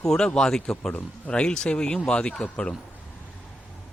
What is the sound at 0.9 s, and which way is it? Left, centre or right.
Speech, left.